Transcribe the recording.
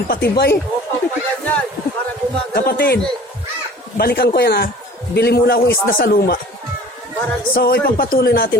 Patibay. Kapatid, balikan ko yan ha. Bili muna akong isda sa luma. So, ipagpatuloy natin.